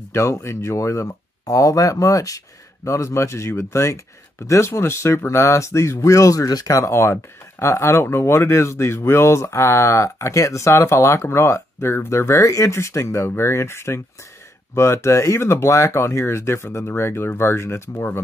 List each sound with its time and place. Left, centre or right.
0.1 s speech: left